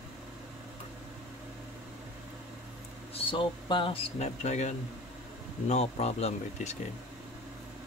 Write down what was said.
So far, Snapdragon, no problem with this game.